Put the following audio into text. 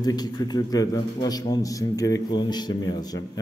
Evdeki kötülüklerden ulaşmanız için gerekli olan işlemi yazacağım.